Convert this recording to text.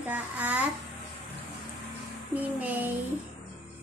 At Mimay.